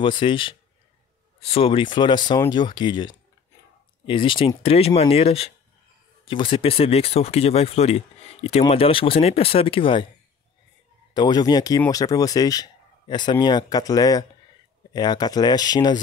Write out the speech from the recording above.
Vocês sobre floração de orquídeas. Existem três maneiras de você perceber que sua orquídea vai florir. E tem uma delas que você nem percebe que vai. Então hoje eu vim aqui mostrar para vocês essa minha Cattleya, é a Cattleya China